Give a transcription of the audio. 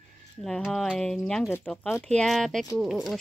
Lawv ho nyob nkawd tuav qaub thiab peb kuj ua.